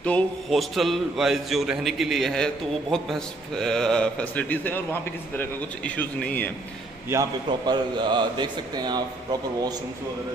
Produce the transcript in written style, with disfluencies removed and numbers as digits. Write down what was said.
तो hostel wise जो रहने के लिए है तो वो बहुत बेस्ट फैसिलिटीज़ है और वहाँ पे किसी तरह का कुछ इश्यूज़ नहीं है। यहाँ पे प्रॉपर देख सकते हैं आप, प्रॉपर वॉशरूम्स वगैरह।